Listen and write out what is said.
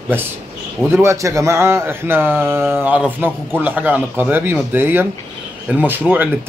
بس. ودلوقتي يا جماعة إحنا عرفناكم كل حاجة عن القبابي مبدئيا. المشروع اللي.